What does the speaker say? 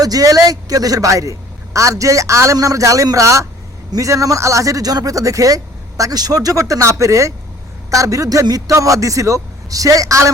জেলে, কেউ দেশের বাইরে। আর যেই আলেম নামের জালেমরা মিজানুর রহমান আল আজহারীর জনপ্রিয়তা দেখে তাকে সহ্য করতে না পেরে তার বিরুদ্ধে মিথ্যা অপবাদ দিছিল, সেই আলেম।